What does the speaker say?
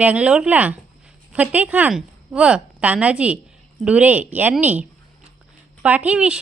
बँगलोरला फतेखान व तानाजी डुरे यांनी पाठीविषयी.